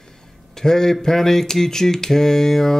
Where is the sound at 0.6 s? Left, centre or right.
Centre.